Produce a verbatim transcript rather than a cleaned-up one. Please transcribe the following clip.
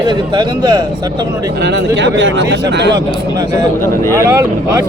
இதற்கு தகுந்த சட்டமன்ற சட்டமாக்க சொன்னாங்க. ஆனால்.